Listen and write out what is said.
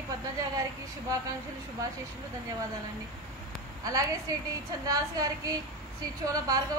పద్మజ గారికి శుభాకాంక్షలు, శుభాశీస్సులు, ధన్యవాదాలండి. అలాగే శ్రీ టి చంద్రహాస్ గారికి, శ్రీ చోళ భార్గవ.